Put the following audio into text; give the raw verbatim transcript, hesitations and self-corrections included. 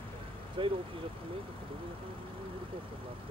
De tweede optie is het gemeentelijk gedoe, maar dan gaan ze de kosten laten.